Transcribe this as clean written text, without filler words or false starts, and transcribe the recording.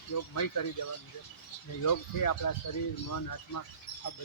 યોગમય કરી દેવાનું છે. અને યોગ છે આપણા શરીર, મન, આત્મા આ.